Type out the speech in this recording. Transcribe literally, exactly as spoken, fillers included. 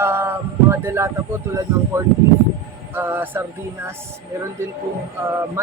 Um, mga delata po tulad ng corned beef, ah, sardinas, meron din pong ah,